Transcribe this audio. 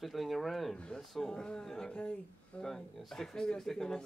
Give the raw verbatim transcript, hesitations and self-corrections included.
Fiddling around. That's all. Uh, you know. Okay. All right. Don't, you know, stick, stick, stick Maybe I'll give you a them on.